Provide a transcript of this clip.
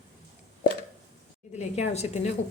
ഇതിലേക്ക് ആവശ്യത്തിന്